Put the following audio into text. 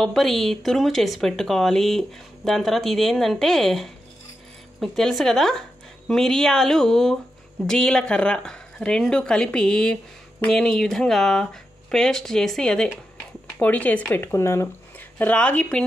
కొబ్బరి తురుము చేసి పెట్టుకోవాలి. దాని తర్వాత ఇదేంటంటే మీకు తెలుసు కదా, మిరియాలు జీలకర్ర రెండు కలిపి నేను ఈ విధంగా పేస్ట్ చేసి అదే పొడి చేసి పెట్టుకున్నాను. రాగి పిండి.